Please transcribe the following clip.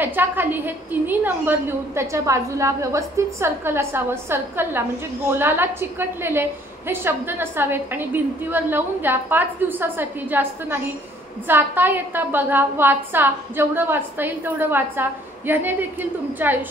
त्याच्या खाली हे तिन्ही नंबर लिहून त्याच्या बाजूला व्यवस्थित सर्कल असावं. सर्कलला म्हणजे गोलाला चिकटलेले हे शब्द नसावेत आणि भिंतीवर लावून द्या 5 दिवसासाठी, जास्त नाही. जाता येता बघा, वाचा, जेवढं वाचता येईल तेवढं वाचा. याने देखील तुमच्या आयुष्यात.